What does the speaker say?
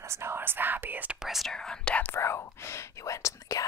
Is known as the happiest prisoner on death row. He went in the